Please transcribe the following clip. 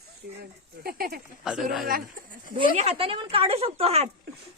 दोन्ही हाताने पण काढू शकतो हात.